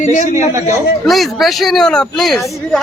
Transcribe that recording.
Please বেশি নিও না প্লিজ।